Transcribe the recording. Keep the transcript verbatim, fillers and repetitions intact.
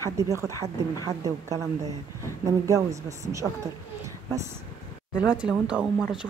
حد بياخد حد من حد والكلام ده يعني، ده متجوز بس مش أكتر. بس دلوقتي لو انتوا أول مرة تشوفوا.